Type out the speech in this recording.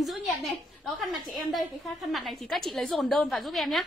Giữ nhiệt này. Đó, khăn mặt chị em đây, cái khăn mặt này thì các chị lấy dồn đơn vào giúp em nhá.